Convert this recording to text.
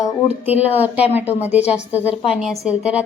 उडतील टॅमॅटोमध्ये जास्त जर पाणी असेल तर.